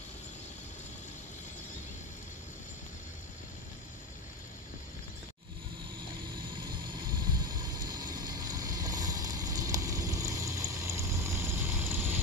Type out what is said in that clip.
(no speech)